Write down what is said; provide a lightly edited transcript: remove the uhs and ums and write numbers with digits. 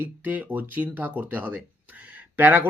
লিখতে ও চিন্তা করতে হবে। প্যারা।